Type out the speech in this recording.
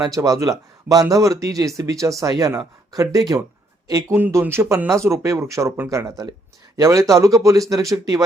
बाजूला बांधावरती जेसीबीच्या साह्यानं खड्डे घेऊन एकूण 250 रोपे वृक्षारोपण करण्यात आले. यावेळी तालुका पोलीस निरीक्षक टी.